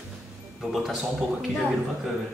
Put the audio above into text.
Vou botar só um pouco aqui e já viro pra câmera.